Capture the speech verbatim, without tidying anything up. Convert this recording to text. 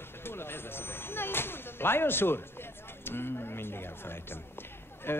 Lyons úr! Mm, mindig elfelejtem.